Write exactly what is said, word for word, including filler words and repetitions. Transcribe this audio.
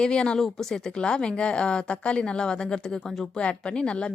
தேவையான அளவு உப்பு சேர்த்துக்கலாம். வெங்காய தக்காளி நல்லா வதங்கிறதுக்கு கொஞ்சம் உப்பு ஆட் பண்ணி நல்லா.